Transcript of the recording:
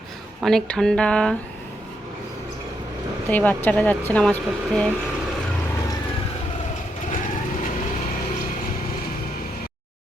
অনেক ঠান্ডা। তো এই বাচ্চারা যাচ্ছে নামাজ পড়তে।